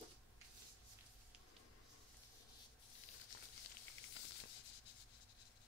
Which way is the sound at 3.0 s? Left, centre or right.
Left.